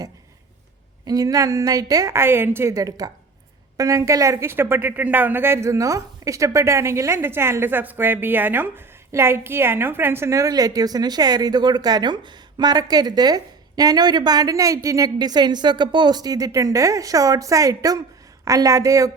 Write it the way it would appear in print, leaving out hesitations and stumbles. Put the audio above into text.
ഇനി നന്നായിട്ട് അയൺ ചെയ്തെടുക്കാം. അപ്പോൾ നിങ്ങൾക്ക് എല്ലാവർക്കും ഇഷ്ടപ്പെട്ടിട്ടുണ്ടാവുമെന്ന് കരുതുന്നു. ഇഷ്ടപ്പെടുകയാണെങ്കിൽ എന്റെ ചാനൽ സബ്സ്ക്രൈബ് ചെയ്യാനും ലൈക്ക് ചെയ്യാനും ഫ്രണ്ട്സിനും റിലേറ്റീവ്സിനും ഷെയർ ചെയ്ത് കൊടുക്കാനും മറക്കരുത്. ഞാൻ ഒരുപാട് നൈറ്റി നെക്ക് ഡിസൈൻസൊക്കെ പോസ്റ്റ് ചെയ്തിട്ടുണ്ട്, ഷോർട്സ് ആയിട്ടും അല്ലാതെയൊക്കെ.